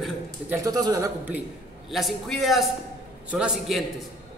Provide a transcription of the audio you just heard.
Ya el totazo ya la cumplí. Las 5 ideas son las siguientes.